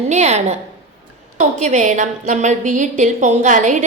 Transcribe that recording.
തന്നെയാണ്. നോക്കി വേണം നമ്മൾ വീട്ടിൽ പൊങ്കാല.